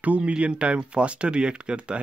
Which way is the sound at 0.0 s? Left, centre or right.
Right.